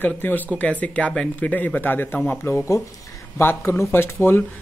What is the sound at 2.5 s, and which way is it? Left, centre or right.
Speech, left.